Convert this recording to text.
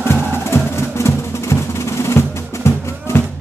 (no speech)